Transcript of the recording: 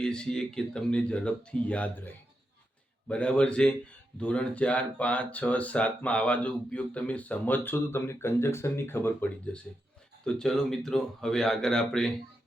છીએ કે તમને ઝડપથી યાદ રહે, બરાબર છે? ધોરણ 4, 5, 6, 7માં આવા જો ઉપયોગ તમે સમજશો તો તમને કન્જક્શનની ખબર પડી જશે. તો ચલો મિત્રો, હવે આગળ આપણે.